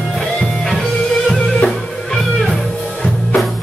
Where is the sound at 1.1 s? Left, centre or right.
Centre.